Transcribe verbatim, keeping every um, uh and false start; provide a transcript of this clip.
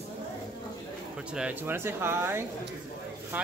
For today, do you wanna say hi?